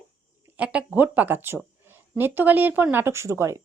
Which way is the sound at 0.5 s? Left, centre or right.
Centre.